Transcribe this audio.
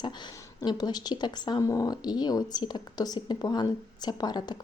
Плащі так само, і оці так досить непогано ця пара так.